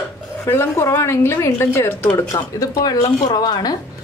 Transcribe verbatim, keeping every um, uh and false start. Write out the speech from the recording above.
വെള്ളം കുറവാണെങ്കിൽ വീണ്ടും ചേർത്ത് കൊടുക്കാം. ഇതിപ്പോൾ വെള്ളം കുറവാണ്.